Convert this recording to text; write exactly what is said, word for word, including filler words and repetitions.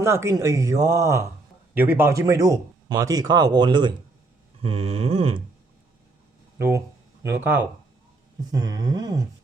น่ากินไอ้ยา เดี๋ยวพี่บ่าวชิมให้ดู มาที่ข้าวก่อนเลย หืม ดูเนื้อข้าว หืม